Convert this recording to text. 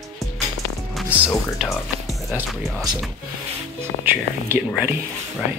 The soaker tub. That's pretty awesome. Chair, getting ready, right?